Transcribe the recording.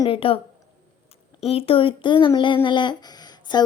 കേട്ടോ. ഈ തൊഴുത്ത് നമ്മൾ നല്ല.